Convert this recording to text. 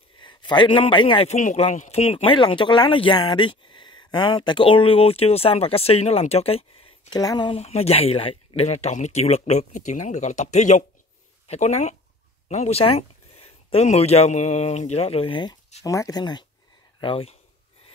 Phải 5-7 ngày phun một lần, phun được mấy lần cho cái lá nó già đi. Tại cái oligo chitosan và canxi nó làm cho cái lá nó dày lại để nó trồng nó chịu lực được, nó chịu nắng được, gọi là tập thể dục. Phải có nắng, nắng buổi sáng tới 10 giờ gì đó rồi hả, nó mát như thế này. Rồi.